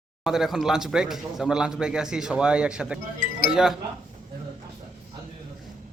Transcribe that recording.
আমাদের এখন lunch break, আমরা লাঞ্চ ব্রেকে আছি সবাই একসাথে। ভাইয়া।